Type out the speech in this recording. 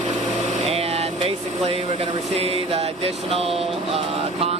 And basically we're going to receive additional concrete.